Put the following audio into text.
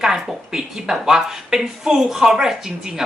การปกปิดที่แบบว่าเป็น full coverage จริงๆอ่ะ